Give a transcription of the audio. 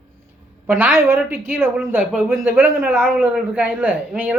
இப்போ நாய் விரட்டி கீழே விழுந்த, இப்போ இந்த விலங்கு நல ஆர்வலர்கள் இருக்காங்க இல்லை, இவங்க.